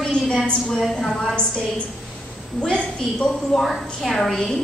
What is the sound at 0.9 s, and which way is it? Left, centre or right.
Speech, centre.